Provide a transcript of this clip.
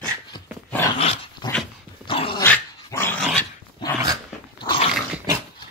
(no speech)